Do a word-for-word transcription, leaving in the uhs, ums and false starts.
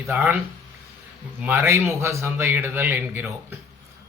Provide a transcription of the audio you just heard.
தான் மறைமுக சந்தையிடுதல் என்கிறோம்.